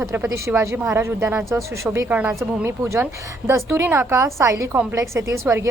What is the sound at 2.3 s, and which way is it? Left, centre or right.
A woman's voice, right.